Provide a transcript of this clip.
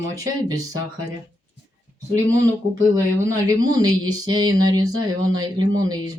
Чай без сахаря. З лимону купила, і вона лимони їсть, я її нарізаю, вона лимони їсть.